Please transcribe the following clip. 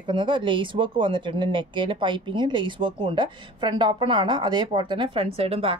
Lace work വന്നിട്ടുണ്ട്. നെക്കയിൽ പൈപ്പിങ്ങും lace വർക്കും ഉണ്ട്. ഫ്രണ്ട് ഓപ്പൺ ആണ്. അതേപോലെ തന്നെ ഫ്രണ്ട് സൈഡും ബാക്ക്.